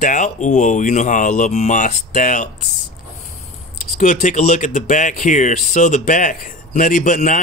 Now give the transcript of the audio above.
Stout. Whoa, you know how I love my stouts. Let's go take a look at the back here. So the back, Nutty But Not.